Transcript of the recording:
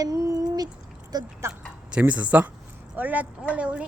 재밌었다. 재밌었어? 원래 우리.